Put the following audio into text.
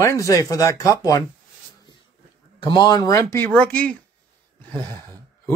Wednesday for that cup one. Come on, Rempe rookie.